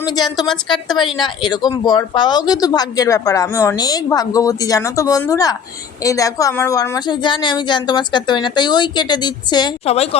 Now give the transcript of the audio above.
আমি জ্যান্ত মাছ কাটতে পারি না। এরকম বর পাওয়াও কিন্তু ভাগ্যের ব্যাপার। আমি অনেক ভাগ্যবতী, জানো তো বন্ধুরা। এই দেখো, আমার বরমশাই জানে আমি জ্যান্ত মাছ কাটতে পারি না, তাই ওই কেটে দিচ্ছে। সবাই।